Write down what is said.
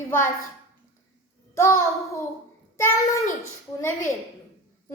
Співать. Довгу, темну нічку невидну.